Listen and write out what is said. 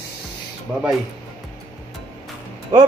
Bye-bye.